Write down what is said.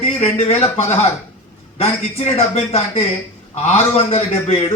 2016 దానికి ఇచ్చిన డబ్బు ఎంత అంటే 677.